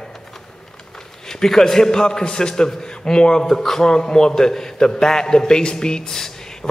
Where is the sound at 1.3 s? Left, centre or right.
Centre.